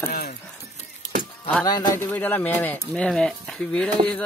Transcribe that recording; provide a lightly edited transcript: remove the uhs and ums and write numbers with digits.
Online రైతు వీడియోలో మేమే. ఈ వీడియో.